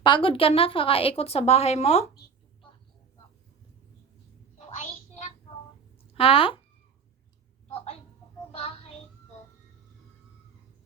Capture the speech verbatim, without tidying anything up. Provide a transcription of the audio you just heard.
Pagod ka na kakaikot sa bahay mo? Dito pa po ba? So, ayos na ko. Ha? Paol ko bahay ko.